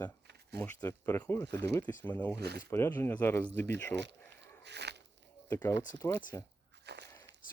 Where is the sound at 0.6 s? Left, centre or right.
Left.